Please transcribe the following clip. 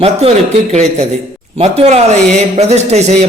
மத்துவருக்கு கிடைத்தது. மத்துவராலேயே பிரதிஷ்டை செய்ய.